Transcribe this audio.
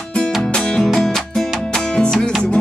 As soon as the